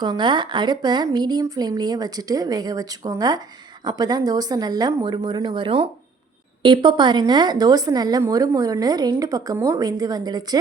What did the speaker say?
அடுப்பை மீடியம் ஃப்ளேம்லேயே வச்சுட்டு வேக வச்சுக்கோங்க. அப்போ தான் தோசை நல்லா மொறு மொறுன்னு வரும். இப்போ பாருங்கள், தோசை நல்லா மொறு மொறுன்னு ரெண்டு பக்கமும் வெந்து வந்துடுச்சு.